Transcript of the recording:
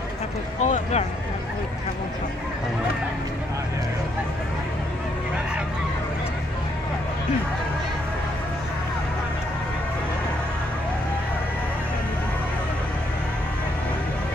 Oh, no, wait, that one's up.